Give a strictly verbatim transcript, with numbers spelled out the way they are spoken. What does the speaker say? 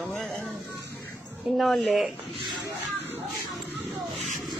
Inole.